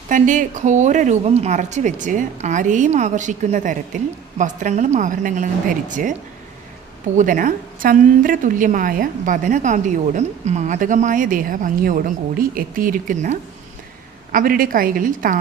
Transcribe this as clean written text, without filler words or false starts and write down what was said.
തന്റെ ഘോരരൂപം മറച്ചു വെച്ച് ആരെയും ആകർഷിക്കുന്ന തരത്തിൽ വസ്ത്രങ്ങളും ആഭരണങ്ങളും ധരിച്ച് പൂതന ചന്ദ്രതുല്യമായ വദനകാന്തിയോടും മാദകമായ ദേഹഭംഗിയോടും കൂടി എത്തിയിരിക്കുന്ന അവരുടെ കൈകളിൽ.